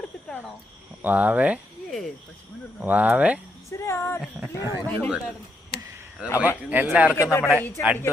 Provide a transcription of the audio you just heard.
വാവേ വാവേ. അപ്പൊ എല്ലാവർക്കും നമ്മുടെ.